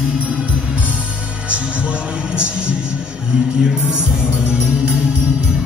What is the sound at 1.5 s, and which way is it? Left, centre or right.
Speech, right.